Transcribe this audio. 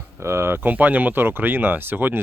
Компанія Мотор Україна сьогодні.